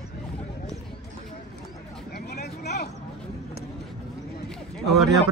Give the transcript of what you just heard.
और यहाँ पर।